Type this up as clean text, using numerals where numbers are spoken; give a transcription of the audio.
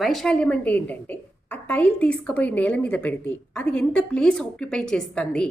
వైశాల్యం అంటే ఏంటంటే ఆ టైల్ తీసుకుపోయి నేల మీద పెడితే అది ఎంత ప్లేస్ ఆక్యుపై చేస్తుంది.